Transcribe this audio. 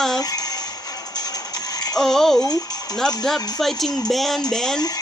Oh, Nabnab fighting Ban Ban.